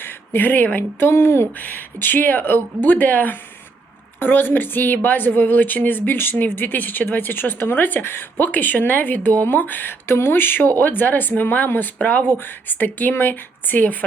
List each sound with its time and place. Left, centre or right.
0.0 s speech: left
1.1 s speech: left
1.5 s speech: left
10.2 s speech: left